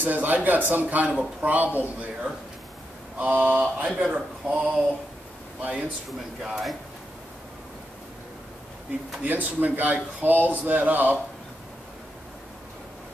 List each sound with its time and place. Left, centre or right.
0.0 s speech: right
3.2 s speech: right
6.4 s speech: centre
9.2 s speech: right